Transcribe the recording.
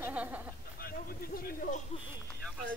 Я буду за рулем.